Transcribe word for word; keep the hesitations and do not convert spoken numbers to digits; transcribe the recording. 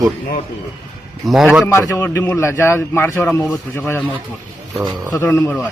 মহম্মদ। যাকে মারছে ওর ডিমুল্লা, যারা মারছে ওরা মোহাম্মদপুর, চকবাজার মোহাম্মদপুর, সতেরো নম্বর ওয়ার্ড।